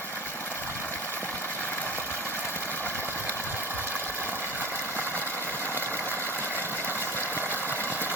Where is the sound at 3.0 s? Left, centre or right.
Right.